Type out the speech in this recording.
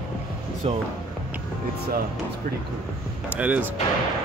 So it's pretty cool. It is.